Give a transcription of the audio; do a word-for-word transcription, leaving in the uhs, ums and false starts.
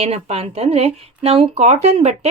ಏನಪ್ಪ ಅಂತಂದರೆ, ನಾವು ಕಾಟನ್ ಬಟ್ಟೆ.